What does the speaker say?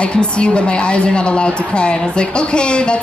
I can see you, but my eyes are not allowed to cry. And I was like, okay, that's